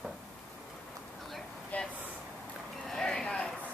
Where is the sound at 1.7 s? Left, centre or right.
Left.